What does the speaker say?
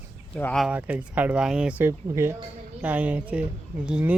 તો આવા કંઈક ઝાડવા અહીંયા સોંપ્યું છે, અહીંયા છે.